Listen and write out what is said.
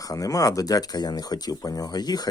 Нема, а до дядька я не хотів по нього їхати.